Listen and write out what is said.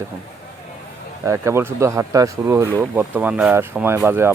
দেখুন, কেবল শুধু হাটটা শুরু হলো, বর্তমান সময় বাজে।